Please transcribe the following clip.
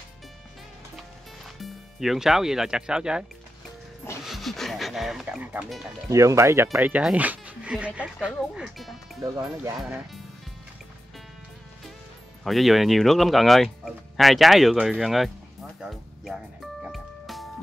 Dượng 6 vậy là chặt 6 trái. Nè, em cầm đi. Dượng 7 chặt 7 trái. Dừa này tới cử uống được chưa ta? Được rồi, nó dạ rồi nè. Hồi trái dừa này nhiều nước lắm Cần ơi. Ừ. Hai trái được rồi Cần ơi. Đó, trời, dạ rồi nè. Cầm.